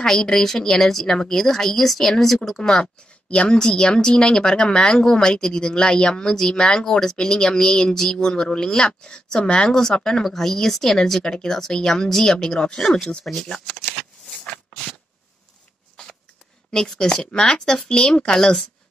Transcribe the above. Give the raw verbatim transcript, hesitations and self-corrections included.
Hydration energy. நமக்கு எது highest energy கொடுக்குமா? எம்ஜி. எம்ஜினா இங்க பாருங்க மேங்கோ மாதிரி தெரியுதுங்களா? எம்ஜி மேங்கோட ஸ்பெல்லிங் எம்ஏஎன்ஜிஓன்னு வரும் இல்லைங்களா? ஸோ மேங்கோ சாப்பிட்டா நமக்கு ஹையஸ்ட் எனர்ஜி கிடைக்குதா? ஸோ எம்ஜி அப்படிங்கிற ஆப்ஷன் நம்ம சூஸ் பண்ணிக்கலாம். Next question, match the flame colours.